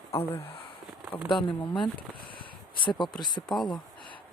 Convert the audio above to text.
Але в даний момент все поприсипало.